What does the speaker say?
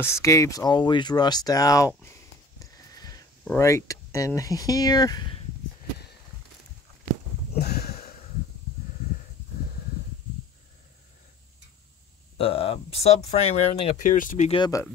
Escapes always rust out right in here. The subframe, everything appears to be good, but